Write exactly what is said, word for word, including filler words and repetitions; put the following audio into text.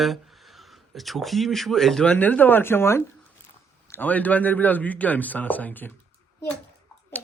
E, çok iyiymiş bu. Eldivenleri de var Kemal. Ama eldivenleri biraz büyük gelmiş sana sanki. Yok.